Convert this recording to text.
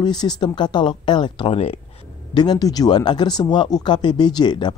Sistem katalog elektronik dengan tujuan agar semua UKPBJ dapat